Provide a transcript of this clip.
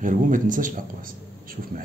غير هو ما تنساش الاقواس. شوف معايا.